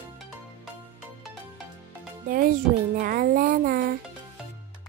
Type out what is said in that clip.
There's Reyna Elena.